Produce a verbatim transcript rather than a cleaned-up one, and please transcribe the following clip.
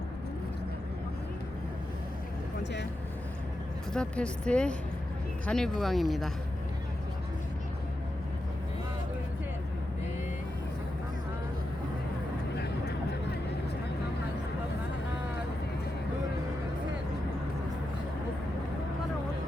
부다페스트의 다뉴브강입니다.